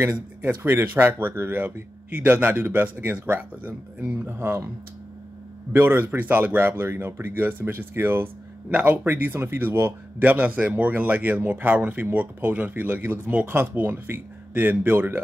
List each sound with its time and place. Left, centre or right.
0.0 s a man's voice: right
5.7 s speech: right
10.1 s a man's voice: right